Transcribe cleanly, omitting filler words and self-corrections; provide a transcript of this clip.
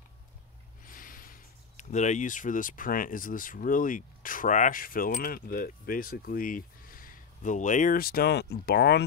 That I used for this print is this really trash filament that basically the layers don't bond.